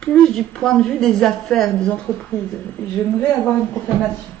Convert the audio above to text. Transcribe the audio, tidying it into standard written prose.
Plus du point de vue des affaires, des entreprises. J'aimerais avoir une confirmation.